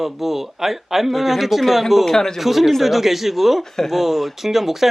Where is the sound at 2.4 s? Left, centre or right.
Centre.